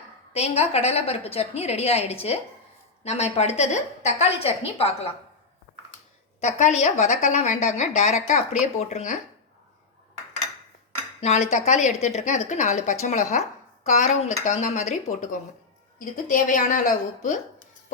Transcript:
தேங்காய் கடலைப்பருப்பு சட்னி ரெடி ஆயிடுச்சு. நம்ம இப்போ அடுத்தது தக்காளி சட்னி பார்க்கலாம். தக்காளியை வதக்கெல்லாம் வேண்டாங்க, டைரெக்டாக அப்படியே போட்டுருங்க. 4 தக்காளி எடுத்துகிட்ருக்கேன். அதுக்கு 4 பச்சை மிளகா, காரம் உங்களுக்கு தகுந்த மாதிரி போட்டுக்கோங்க. இதுக்கு தேவையான அளவு உப்பு.